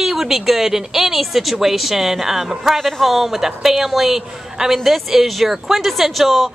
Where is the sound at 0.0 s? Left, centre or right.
Centre.